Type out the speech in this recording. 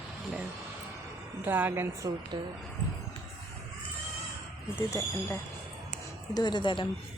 അല്ലേ? Dragon fruit. ഇത് എന്താ, ഇതൊരു തരം.